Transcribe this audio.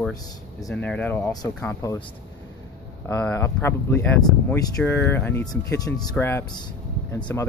Is in there. That'll also compost. I'll probably add some moisture. I need some kitchen scraps and some other.